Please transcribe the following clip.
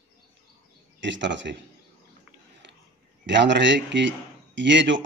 इस तरह से। ध्यान रहे कि ये जो